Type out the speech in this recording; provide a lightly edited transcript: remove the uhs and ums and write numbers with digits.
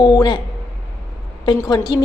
เนี่ย เป็นคนที่